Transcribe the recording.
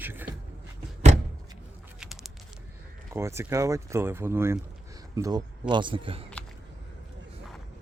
Кого цікавить, телефонуємо до власника.